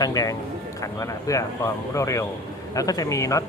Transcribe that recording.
ทองแดงขันไว้นะเพื่อความรวดเร็ว แล้วก็จะมีน็อต